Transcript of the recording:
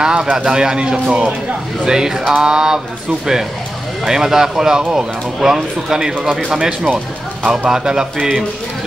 והדר יעניש אותו. זה יכאב, זה סופר. האם הדר יכול להרוג? אנחנו כולנו מסוכנים, 3,500, 4,000.